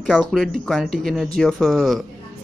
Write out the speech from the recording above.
Calculate the kinetic energy of a